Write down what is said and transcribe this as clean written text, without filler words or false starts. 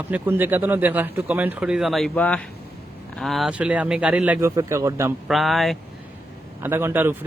আপনে কোন জায়গা তনে দেখরা একটু কমেন্ট করি জানাইবা। আর আসলে আমি গাড়ির লাগি অপেক্ষা করতাম প্রায় আধা ঘন্টার উপরে।